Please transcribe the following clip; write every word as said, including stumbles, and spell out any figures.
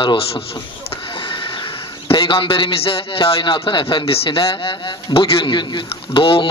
Olsun. Peygamberimize, kainatın efendisine bugün doğum